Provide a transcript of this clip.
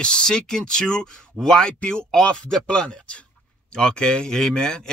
Is seeking to wipe you off the planet. Okay, amen.